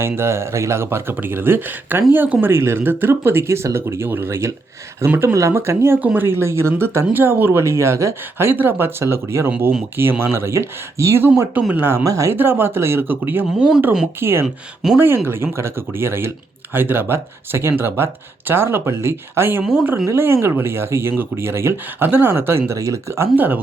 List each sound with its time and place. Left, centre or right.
0.0 s speech: right
7.6 s speech: right
12.0 s speech: right
12.3 s speech: right
13.6 s speech: centre
14.2 s speech: right
14.4 s speech: centre
14.9 s speech: right
23.3 s speech: right